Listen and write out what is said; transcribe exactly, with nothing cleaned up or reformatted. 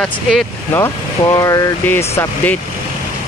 That's it, no, for this update.